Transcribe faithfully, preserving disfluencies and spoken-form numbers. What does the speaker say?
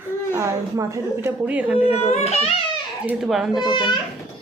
আর মাথায় টুপিটা পরিয়ে এখানটাতে জল দিচ্ছি, যেহেতু বারান্দাটা ওপেন।